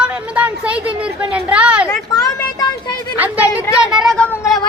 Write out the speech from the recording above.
தான் செய்து நிற்பேன் என்றால் நான் பாவமே தான் செய்து அந்த நித்திய நரகம் உங்களை.